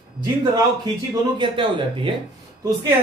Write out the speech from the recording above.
जिंद राव खींची दोनों की हत्या हो जाती है। तो उसके